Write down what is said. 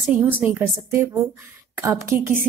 से यूज नहीं कर सकते, वो आपकी किसी।